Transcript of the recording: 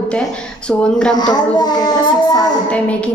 So 1 gram ತೊಗೊಳೋದಕ್ಕೆ 6 ಆಗುತ್ತೆ making.